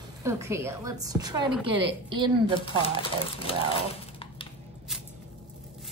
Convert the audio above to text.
Okay, yeah, let's try to get it in the pot as well.